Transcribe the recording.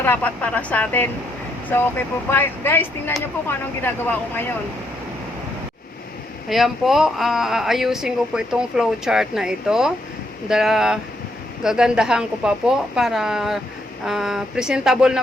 Rapat para sa atin. So, okay po ba? Guys, tingnan niyo po kung anong ginagawa ko ngayon. Ayan po, ayusin ko po itong flowchart na ito. Gagandahan ko pa po para presentable na.